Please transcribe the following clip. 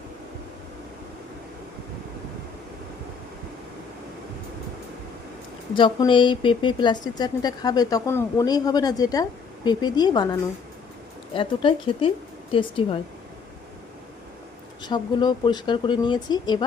যখন এই পেঁপে প্লাস্টিক চাটনিটা খাবে তখন মনেই হবে না যেটা পেঁপে দিয়ে বানানো, এতটাই খেতে টেস্টি হয়। সবগুলো পরিষ্কার করে নিয়েছি। এবার।